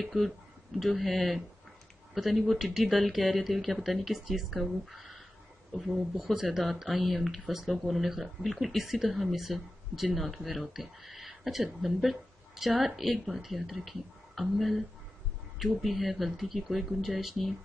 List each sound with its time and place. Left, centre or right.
0.0 s speech: centre